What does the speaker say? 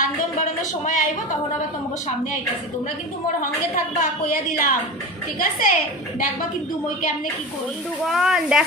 রান্ধন বাড়ানোর সময় আইবো, তখন আবার তোমাকে সামনে আইতাছি। তোমরা কিন্তু মোর হঙ্গে থাকবা, কইয়া দিলাম, ঠিক আছে? দেখবা কিন্তু মই কেমনে কি করি। বন্ধুগণ।